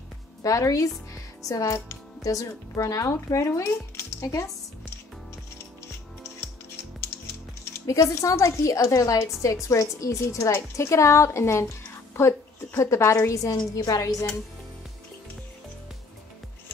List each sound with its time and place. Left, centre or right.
0.4 s a woman's voice: left
7.8 s a woman's voice: left
10.5 s a woman's voice: left